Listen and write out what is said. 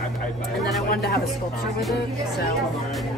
And then I wanted to have a sculpture with it, so.